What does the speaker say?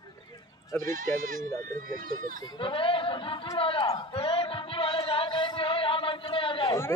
अब कैमरे नहीं हिलाते, अच्छे से। देवेश ड्यूटी वाला, देवेश ड्यूटी वाला जहाँ कहीं भी हो यहाँ मंच में आ जाए।